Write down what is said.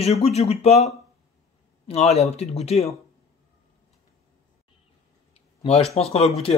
Je goûte, je goûte pas. Ah, allez, on va peut-être goûter. Hein. Ouais, je pense qu'on va goûter.